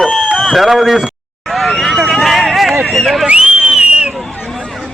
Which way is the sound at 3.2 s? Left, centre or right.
Right.